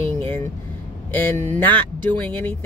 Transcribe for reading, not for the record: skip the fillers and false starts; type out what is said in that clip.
and not doing anything.